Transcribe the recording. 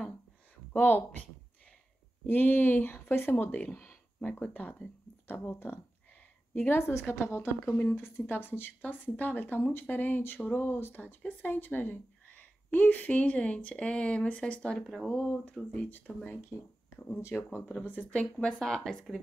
Golpe. E foi ser modelo. Mas coitada, tá voltando. E graças a Deus que ela tá voltando, porque o menino tá assim, tava sentindo, tá assim, tava, ele tá muito diferente, choroso, tá? De que sente, né, gente? Enfim, gente, mas essa é a história pra outro vídeo também, que um dia eu conto pra vocês. Tem que começar a escrever.